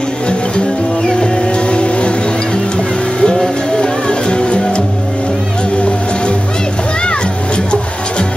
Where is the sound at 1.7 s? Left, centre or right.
Left.